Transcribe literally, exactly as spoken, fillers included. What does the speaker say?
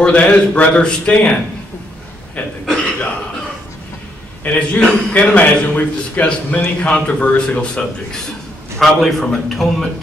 That is Brother Stan had the good job. And as you can imagine, we've discussed many controversial subjects, probably from atonement.